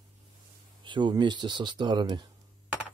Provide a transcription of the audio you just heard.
Все вместе со старыми.